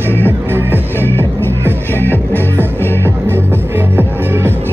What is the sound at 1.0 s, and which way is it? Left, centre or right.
Music, left.